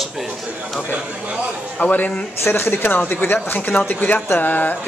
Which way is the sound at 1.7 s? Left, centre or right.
Left.